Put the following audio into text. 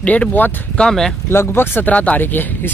Date बहुत कम है, लगभग 17 तारीख है।